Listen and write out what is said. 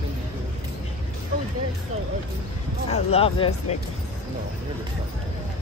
Oh, they're so ugly. I love their sneakers. No,